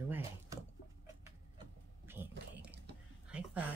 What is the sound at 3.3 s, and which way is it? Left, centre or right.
Speech, centre.